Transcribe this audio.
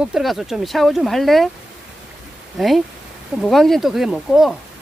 들어가서 좀 샤워 좀 할래? 에이? 그 무광진 또 그게 먹고.